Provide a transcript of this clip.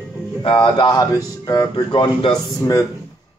Da hatte ich begonnen, das mit.